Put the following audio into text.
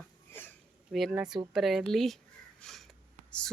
Verna super early.